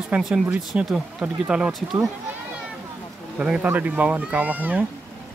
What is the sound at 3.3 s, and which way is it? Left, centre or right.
Speech, centre.